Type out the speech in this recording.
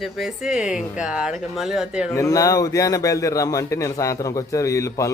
చెప్పేసి ఇంకా ఆడకి మళ్ళీ వస్తే నిన్న ఉదయాన్నే బయలుదేరి రమ్మంటే నేను సాయంత్రంకి వచ్చారు. వీళ్ళు పనులు.